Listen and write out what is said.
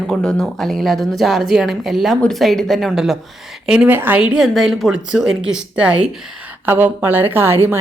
കൊണ്ടുവന്നു, അല്ലെങ്കിൽ അതൊന്ന് ചാർജ് ചെയ്യണം, എല്ലാം ഒരു സൈഡിൽ തന്നെ ഉണ്ടല്ലോ. എനിവേ ഐഡിയ എന്തായാലും പൊളിച്ചു, എനിക്കിഷ്ടമായി. അപ്പം വളരെ കാര്യമായി.